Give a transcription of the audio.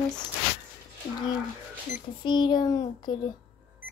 You could feed them, you could.